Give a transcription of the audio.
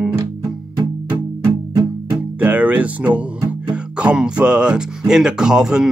There is no comfort in the coven.